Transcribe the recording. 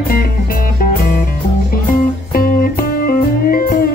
(no speech)